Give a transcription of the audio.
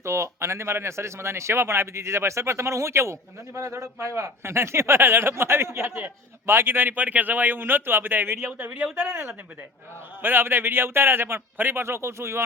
તો નંદી મહારાજને સરસ મજાની સેવા પણ આપી દીધી છે. ભાઈ સરપંચ, તમારું શું કેવું? નંદી મહારાજ ઝડપમાં આવ્યા. નંદી મહારાજ ઝડપમાં આવી ગયા છે. બાકી તો એની પડખે જવાય એવું નહોતું. આ બધા વિડીયો ઉતારે ને તમે બધા વિડીયો ઉતાર્યા છે. પણ ફરી પાછો કહું છું, યુવાન.